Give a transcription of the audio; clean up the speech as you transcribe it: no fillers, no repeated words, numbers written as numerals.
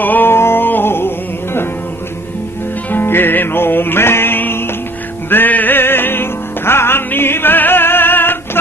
Que no me deja ni ver.